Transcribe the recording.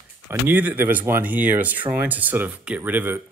I knew that there was one here. I was trying to sort of get rid of it.